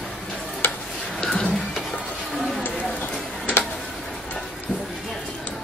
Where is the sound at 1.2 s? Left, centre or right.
Left.